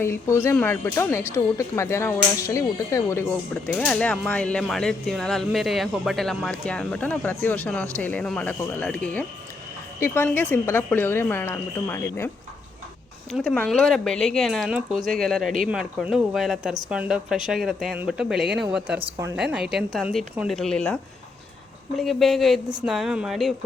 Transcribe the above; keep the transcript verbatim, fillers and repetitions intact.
ಇಲ್ಲಿ ಪೂಜೆ ಮಾಡಿಬಿಟ್ಟು ನೆಕ್ಸ್ಟ್ ಊಟಕ್ಕೆ ಮಧ್ಯಾಹ್ನ ಊಟಷ್ಟರಲ್ಲಿ ಊಟಕ್ಕೆ ಊರಿಗೆ ಹೋಗ್ಬಿಡ್ತೀವಿ. ಅಲ್ಲೇ ಅಮ್ಮ ಇಲ್ಲೇ ಮಾಡಿರ್ತೀವಲ್ಲ, ಅಲ್ಲಿ ಬೇರೆ ಯಾಕೆ ಒಬ್ಬಟ್ಟೆಲ್ಲ ಮಾಡ್ತೀಯಾ ಅಂದ್ಬಿಟ್ಟು ನಾವು ಪ್ರತಿ ವರ್ಷವೂ ಅಷ್ಟೇ ಇಲ್ಲೇನೂ ಮಾಡೋಕ್ಕೋಗಲ್ಲ ಅಡುಗೆಗೆ. ಟಿಫನ್ಗೆ ಸಿಂಪಲಾಗಿ ಪುಳಿಯೋಗರೆ ಮಾಡೋಣ ಅಂದ್ಬಿಟ್ಟು ಮಾಡಿದ್ದೆ. ಮತ್ತು ಮಂಗಳವಾರ ಬೆಳಿಗ್ಗೆ ನಾನು ಪೂಜೆಗೆಲ್ಲ ರೆಡಿ ಮಾಡಿಕೊಂಡು ಹೂವು ಎಲ್ಲ ತರಿಸ್ಕೊಂಡು ಫ್ರೆಶ್ ಆಗಿರುತ್ತೆ ಅಂದ್ಬಿಟ್ಟು ಬೆಳಗ್ಗೆನೇ ಹೂವು ತರಿಸ್ಕೊಂಡೆ. ನೈಟ್ ಏನು ತಂದು ಇಟ್ಕೊಂಡಿರಲಿಲ್ಲ. ಬೆಳಿಗ್ಗೆ ಬೇಗ ಎದ್ದು ಸ್ನಾನ ಮಾಡಿ.